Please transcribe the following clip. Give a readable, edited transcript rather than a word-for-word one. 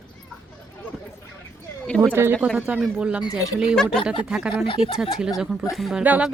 হোটেলের কথা তো আমি বললাম যে আসলে এই হোটেলটাতে থাকার অনেক ইচ্ছা ছিল যখন প্রথমবার।